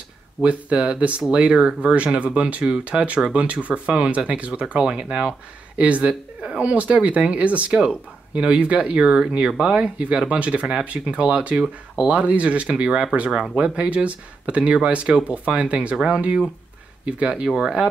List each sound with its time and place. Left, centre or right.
0.4 s speech: right
13.4 s speech: centre
13.7 s speech: right